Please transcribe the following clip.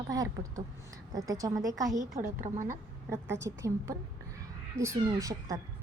बाहेर पडतो. तर त्याच्यामध्ये काही थोड्या प्रमाणात रक्ताचे थेंब पण दिसून येऊ शकतात.